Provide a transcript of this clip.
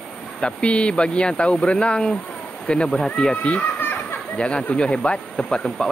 Tapi bagi yang tahu berenang, kena berhati-hati. Jangan tunjuk hebat tempat-tempat.